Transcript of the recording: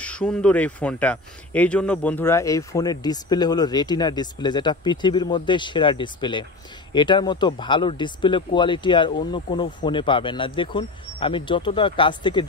সুন্দর এই ফোনটা। এই জন্য বন্ধুরা, এই ফোনের ডিসপ্লে হলো রেটিনা ডিসপ্লে, যেটা পৃথিবীর মধ্যে সেরা ডিসপ্লে। এটার মতো ভালো ডিসপ্লে কোয়ালিটি আর অন্য কোনো ফোনে পাবেন না। দেখুন, আমি যতটা কাছ থেকে।